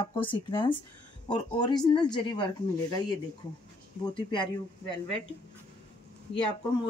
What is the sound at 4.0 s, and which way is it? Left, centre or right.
Speech, centre.